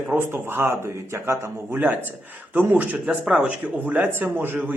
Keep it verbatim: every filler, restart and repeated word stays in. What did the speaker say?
Просто вгадують, яка там овуляція. Тому що, для справочки, овуляція може.